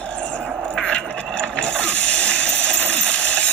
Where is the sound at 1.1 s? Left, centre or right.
Left.